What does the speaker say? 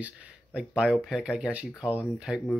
Like biopic, I guess you call them, type movies.